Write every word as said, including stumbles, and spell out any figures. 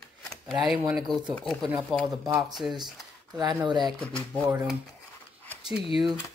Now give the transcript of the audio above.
But I didn't want to go through open up all the boxes because I know that could be boredom to you.